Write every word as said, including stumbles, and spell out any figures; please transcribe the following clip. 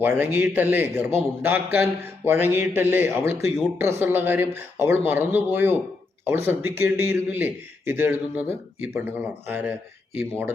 വഴങ്ങിയിട്ടല്ലേ, ഗർഭമുണ്ടാക്കാൻ വഴങ്ങിയിട്ടല്ലേ? അവൾക്ക് യൂട്രസ് ഉള്ള കാര്യം അവൾ മറന്നുപോയോ? അവൾ ശ്രദ്ധിക്കേണ്ടിയിരുന്നില്ലേ? ഇത് എഴുതുന്നത് ഈ പെണ്ണുങ്ങളാണ്. ആര്? ഈ മോഡൽ.